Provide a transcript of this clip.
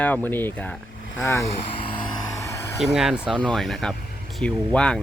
วมื้อนี้ก็ทาง ทีมงานสาวหน่อยนะครับ คิวว่าง